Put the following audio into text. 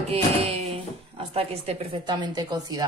Que esté perfectamente cocida.